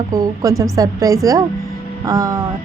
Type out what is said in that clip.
నాకు కొంచెం సర్ప్రైజ్గా.